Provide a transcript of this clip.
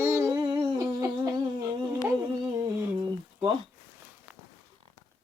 Ko?